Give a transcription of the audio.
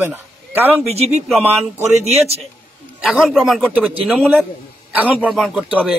না, কারণ বিজেপি প্রমাণ করে দিয়েছে। এখন প্রমাণ করতে হবে তৃণমূলের, এখন প্রমাণ করতে হবে।